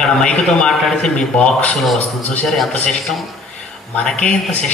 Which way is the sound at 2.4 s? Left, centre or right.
Centre.